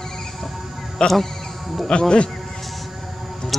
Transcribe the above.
Không.